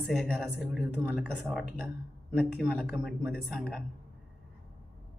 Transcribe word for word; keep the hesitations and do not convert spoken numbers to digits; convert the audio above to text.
या घराचा व्हिडिओ तुम्हाला कसा वाटला नक्की मला कमेंटमध्ये सांगा.